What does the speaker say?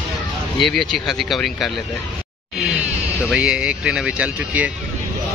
ये भी अच्छी खासी कवरिंग कर लेता है। तो भाई ये एक ट्रेन अभी चल चुकी है।